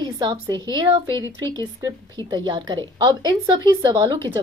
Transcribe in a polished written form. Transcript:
हिसाब से हेरा फेरी 3 की स्क्रिप्ट भी तैयार करे। अब इन सभी सवालों के